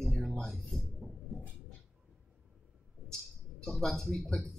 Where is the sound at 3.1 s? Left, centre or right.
Centre.